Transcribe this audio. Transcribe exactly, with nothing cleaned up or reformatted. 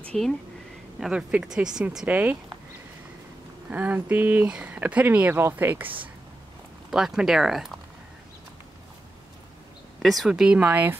Another fig tasting today. Uh, the epitome of all figs, Black Madeira. This would be my